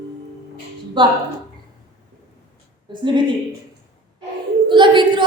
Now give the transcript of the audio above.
शिल्पा, कसली भीती? तुला भीती?